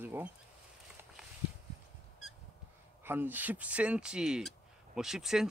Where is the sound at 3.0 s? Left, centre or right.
Centre.